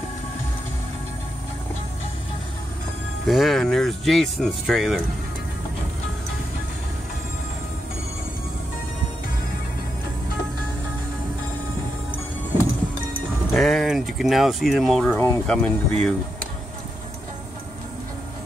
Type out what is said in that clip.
And there's Jason's trailer. And you can now see the motorhome come into view.